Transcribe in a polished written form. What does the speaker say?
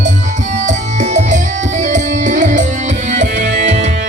(no speech)